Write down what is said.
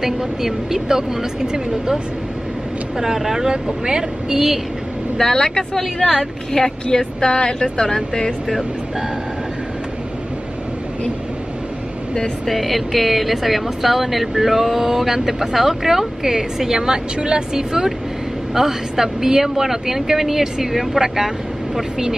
Tengo tiempito, como unos 15 minutos para agarrar algo de comer y da la casualidad que aquí está el restaurante este donde está aquí. El que les había mostrado en el vlog antepasado, creo, que se llama Chula Seafood. Oh, está bien bueno, tienen que venir si viven por acá, por Phoenix.